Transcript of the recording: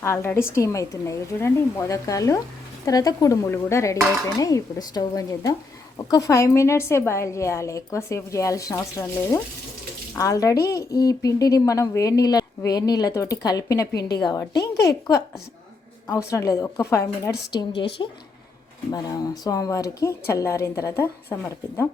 Already steam అవుతున్నాయి చూడండి మోదకాలు, తర్వాత కుడుములు కూడా రెడీ అయిపోయినాయి. ఇప్పుడు స్టవ్ బంద్ చేద్దాం. ఒక 5 మినిట్సే బాయిల్ చేయాలి, ఎక్కువసేపు చేయాల్సిన అవసరం లేదు. ఆల్రెడీ ఈ పిండిని మనం వేడి నీళ్ళతోటి కలిపిన పిండి కాబట్టి ఇంకా ఎక్కువ అవసరం లేదు. ఒక 5 మినిట్స్ స్టీమ్ చేసి మనం స్వామివారికి చల్లారిన తర్వాత సమర్పిద్దాం.